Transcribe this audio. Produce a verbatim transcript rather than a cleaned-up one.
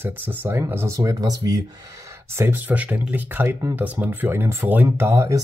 Sätze sein, also so etwas wie Selbstverständlichkeiten, dass man für einen Freund da ist.